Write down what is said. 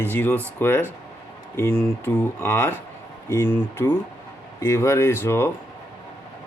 Zero square into R into average of.